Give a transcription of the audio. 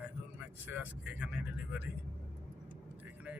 ম্যাক্সে আজকে এখানে ডেলিভারি। এখানে।